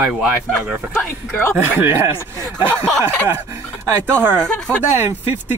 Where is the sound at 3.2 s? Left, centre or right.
Right.